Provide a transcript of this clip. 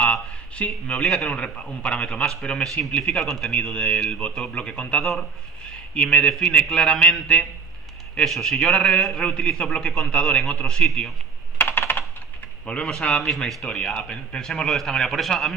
Sí, me obliga a tener un parámetro más, pero me simplifica el contenido del bloque contador y me define claramente eso. Si yo ahora reutilizo bloque contador en otro sitio, volvemos a la misma historia, pensémoslo de esta manera. Por eso a mí